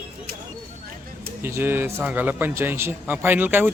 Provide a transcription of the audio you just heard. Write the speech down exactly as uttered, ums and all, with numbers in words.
हिचे सांगायला पंच्याऐंशी. फायनल काय होती?